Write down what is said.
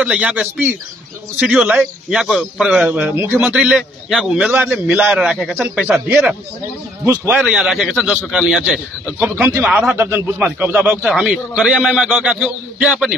यहाँको एसपी सिडिओलाई यहाँको मुख्यमन्त्रीले यहाँको उम्मेद्वारले मिलाएर राखेका छन्, पैसा दिएर घुस खुवाएर यहाँ राखेका छन्, जसको कारण यहाँ चाहिँ कम्तीमा आधा दर्जन बुथमा कब्जा भएको छ। हामी करैयामाईमा गएका थियौँ, त्यहाँ पनि।